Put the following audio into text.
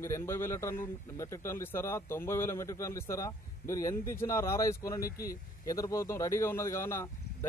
మీరు 80,000 టన్నులు మెట్రిక్ టన్నులు ఇస్తారా, 90,000 మెట్రిక్ టన్నులు ఇస్తారా? మీరు ఎంత ఇచ్చినా రా రైస్ కొననీకి కేంద్ర ప్రభుత్వం రెడీగా ఉన్నది. కావున.